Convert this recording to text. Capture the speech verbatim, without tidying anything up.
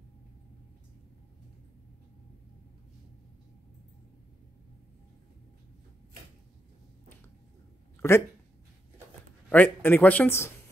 Okay. All right, any questions?